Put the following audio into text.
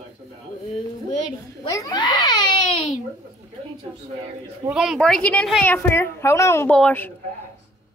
Where's mine? We're gonna break it in half here. Hold on, boys.